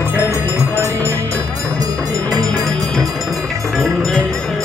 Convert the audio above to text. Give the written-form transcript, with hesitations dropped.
चरण पड़े।